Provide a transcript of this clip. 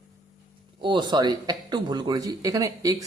ও sorry, একটু ভুল করেছি, এখানে এক্স।